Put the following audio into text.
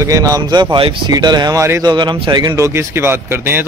के नाम से 5 सीटर है हमारी। तो अगर हम सेकंड रो की इसकी बात करते हैं।